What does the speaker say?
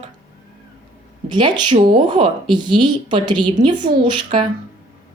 Для чого їй потрібні вушка?